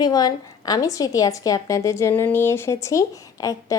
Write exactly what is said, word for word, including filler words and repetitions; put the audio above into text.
Everyone, আমি স্মৃতি আজকে আপনাদের জন্য নিয়ে এসেছি একটা।